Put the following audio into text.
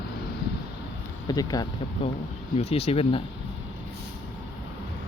บรรยากาศครับก็อยู่ที่เซเว่นนะ